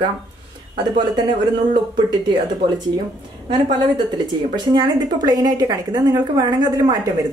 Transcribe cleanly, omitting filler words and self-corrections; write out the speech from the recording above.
അതുപോലെ തന്നെ ഒരു നുള്ളുപ്പിട്ടിട്ട് അതുപോലെ ചെയ്യും. അങ്ങനെ പല വിധത്തിൽ ചെയ്യും. പക്ഷെ ഞാനിതിപ്പോൾ പ്ലെയിൻ ആയിട്ട് കാണിക്കുന്നത്, നിങ്ങൾക്ക് വേണമെങ്കിൽ അതിൽ മാറ്റം വരുത്താം.